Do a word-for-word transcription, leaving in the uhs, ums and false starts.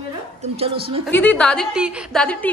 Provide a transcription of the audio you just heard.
तुम चलो उसमें। दीदी दादी टी दादी टी।